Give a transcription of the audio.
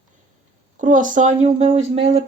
Круасанів ми візьмели.